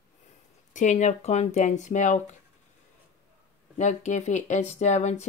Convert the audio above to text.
Tin of condensed milk. Now give it a stir until